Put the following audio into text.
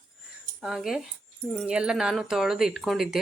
ಹಾಗೆ ಎಲ್ಲ ನಾನು ತೊಳೆದು ಇಟ್ಕೊಂಡಿದ್ದೆ.